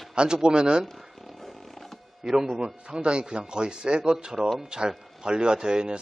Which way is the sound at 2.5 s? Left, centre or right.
Right.